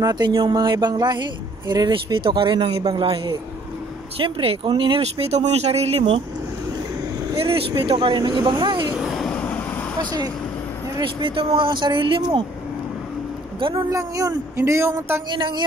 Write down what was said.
Natin yung mga ibang lahi, irerespeto ka rin ng ibang lahi. Siyempre, kung inirespeto mo yung sarili mo, irerespeto ka rin ng ibang lahi. Kasi, nirespeto mo nga ang sarili mo. Ganun lang yun. Hindi yung tanginang.